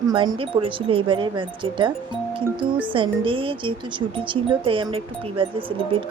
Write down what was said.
Monday পড়েছিল এইবারের বার্থডেটা, কিন্তু সানডে যেহেতু ছুটি ছিল তাই আমরা একটু pre birthday celebrate.